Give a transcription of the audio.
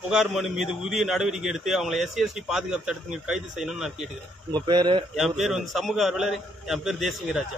புகார் மனு மீது உரிய நடவடிக்கை எடுத்து அவங்களை SC/ST பாதுகாப்பு சட்டத்தின் கைது செய்யணும்னு நான் கேட்டுக்கிறேன். உங்கள் பேர்? என் பேர் வந்து சமூக ஆர்வலர், என் பேர் தேசிங்கராஜா.